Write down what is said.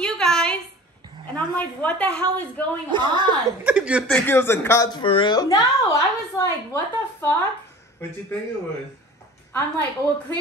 You guys. And I'm like, what the hell is going on? Did you think it was a cops for real? No, I was like, what the fuck? What you think it was? I'm like, well, clearly.